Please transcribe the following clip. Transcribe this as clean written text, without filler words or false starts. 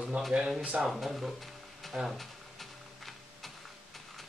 Was not getting any sound then, but I am.